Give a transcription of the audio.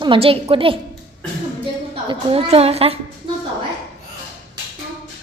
Mà chơi qua đây. Cô cho hả?